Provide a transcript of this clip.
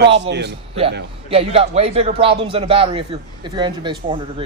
Problems. Skin right now. Yeah, you got way bigger problems than a battery if your engine bay's 400 degrees.